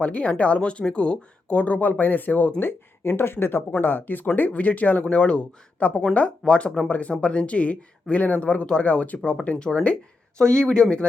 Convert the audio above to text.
రూపాయలకి, అంటే ఆల్మోస్ట్ మీకు కోటి రూపాయల పైన సేవ్ అవుతుంది. ఇంట్రెస్ట్ ఉంటే తప్పకుండా తీసుకోండి. విజిట్ చేయాలనుకునే వాళ్ళు తప్పకుండా వాట్సాప్ నెంబర్కి సంప్రదించి వీలైనంత వరకు త్వరగా వచ్చి ప్రాపర్టీని చూడండి. సో ఈ వీడియో మీకు